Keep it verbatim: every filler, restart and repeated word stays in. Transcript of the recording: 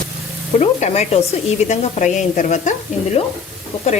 ఇప్పుడు టమాటోస్ ఈ విధంగా ఫ్రై అయిన తర్వాత ఇందులో ఒక.